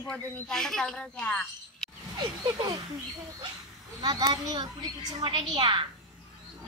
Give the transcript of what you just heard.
போது நீ தள்ள தள்ளுறக்கா. அம்மா தரணி ஒரு குடி குடிச்ச மாட்டேடியா.